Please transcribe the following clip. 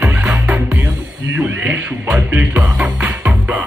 Comendo e o bicho vai pegar.